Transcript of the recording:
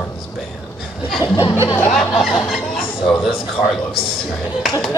Martin's band. So this Carlos, right?